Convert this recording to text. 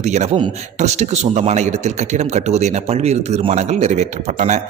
எனவும் ட்ரஸ்டுக்கு சொந்தமான இடத்தில் கட்டிடம் கட்டுவது என பல்வேறு தீர்மானங்கள் நிறைவேற்றப்பட்டன.